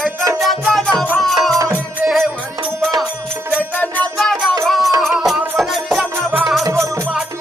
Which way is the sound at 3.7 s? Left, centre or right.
Centre.